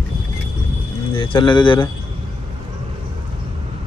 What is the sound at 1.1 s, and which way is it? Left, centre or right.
Speech, centre.